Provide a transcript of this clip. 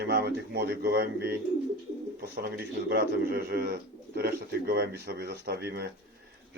Nie mamy tych młodych gołębi. Postanowiliśmy z bratem, że resztę tych gołębi sobie zostawimy.